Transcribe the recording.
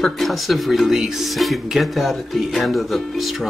Percussive release, if you can get that at the end of the strum.